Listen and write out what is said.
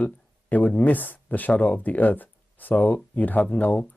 It would miss the shadow of the earth, so you'd have no